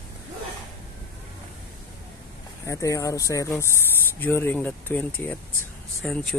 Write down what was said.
Ito yung Arroceros during the 20th century.